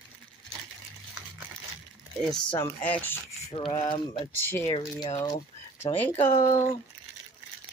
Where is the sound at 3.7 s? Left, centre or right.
Centre.